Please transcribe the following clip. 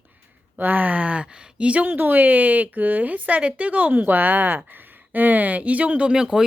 와, 이 정도의 그 햇살의 뜨거움과, 예, 이 정도면 거의.